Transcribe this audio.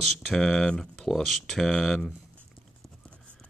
10 plus 10.